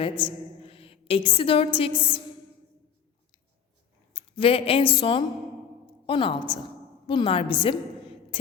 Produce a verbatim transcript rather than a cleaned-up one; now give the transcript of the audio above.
Evet. Eksi dört x ve en son on altı. Bunlar bizim